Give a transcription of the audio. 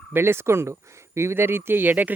ಬೆಳೆಸಿಕೊಂಡು ವಿವಿಧ ರೀತಿಯ ಎಡೆ.